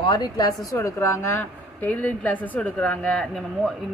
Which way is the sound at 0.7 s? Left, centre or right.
Left.